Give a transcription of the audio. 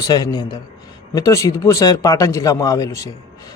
શહેરની અંદર. મિત્રો, સિદ્ધપુર શહેર પાટણ જિલ્લામાં આવેલું છે.